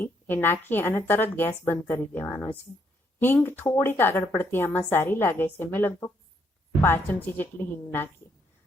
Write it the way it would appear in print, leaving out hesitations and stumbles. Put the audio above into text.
એ નાખી અને તરત ગેસ બંધ કરી દેવાનો છે. હિંગ થોડીક આગળ પડતી આમાં સારી લાગે છે. મેં લગભગ 5 ચમચી જેટલી હિંગ નાખી.